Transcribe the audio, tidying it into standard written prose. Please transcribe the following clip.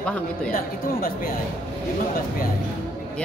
Paham itu ya? Enggak, itu membahas PI. Memang bahas PI.